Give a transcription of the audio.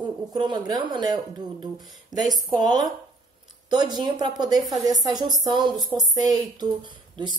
O cronograma, né, da escola todinho para poder fazer essa junção dos conceitos, dos